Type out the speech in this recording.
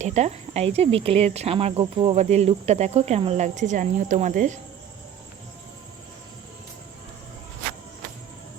এটা এই যে বিকেলের আমার গপু বাবাদের লুকটা দেখো কেমন লাগছে জানিও তোমাদের।